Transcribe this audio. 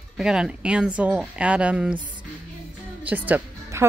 We got an Ansel Adams, just a